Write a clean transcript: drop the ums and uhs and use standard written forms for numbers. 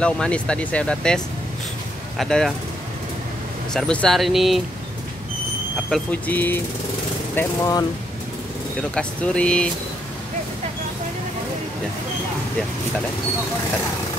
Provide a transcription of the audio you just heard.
Manis tadi saya udah tes. Ada besar-besar ini. Apel Fuji, lemon, jeruk kasturi. Ya, ya, bentar ya. Bentar.